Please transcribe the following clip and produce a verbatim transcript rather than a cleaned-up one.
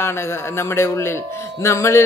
നമ്മുടെ ഉള്ളിൽ. നമ്മളിൽ.